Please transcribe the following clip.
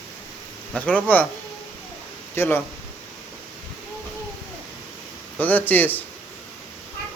ভাস্কর বাবা, চলো, কোথায় যাচ্ছিস?